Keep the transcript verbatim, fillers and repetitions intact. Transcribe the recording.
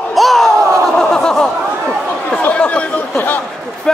Oh!